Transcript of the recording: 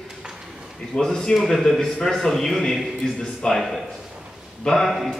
It was assumed that the dispersal unit is the spikelet, but it